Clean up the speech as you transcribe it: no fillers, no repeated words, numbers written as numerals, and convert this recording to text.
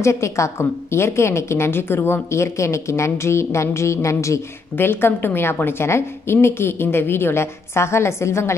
பிரபஞ்சத்தை காக்கும் இயற்கை அன்னைக்கு நன்றி கூறுவோம். இயற்கை அன்னைக்கு நன்றி நன்றி நன்றி. Welcome to Meena பொண்ணு சேனல். இன்னைக்கு இந்த வீடியோவில் சகல செல்வங்களை